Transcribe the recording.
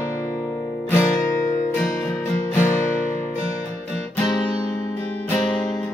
(no speech)